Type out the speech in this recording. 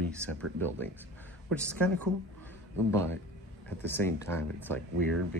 Separate buildings, which is kind of cool, but at the same time, it's like weird.